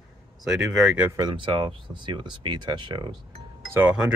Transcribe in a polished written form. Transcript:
So they do very good for themselves. Let's see what the speed test shows. So 100.